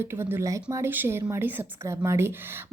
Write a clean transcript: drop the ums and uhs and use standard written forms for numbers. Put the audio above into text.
ಒಂದು ಲೈಕ್ ಮಾಡಿ, ಶೇರ್ ಮಾಡಿ, ಸಬ್ಸ್ಕ್ರೈಬ್ ಮಾಡಿ.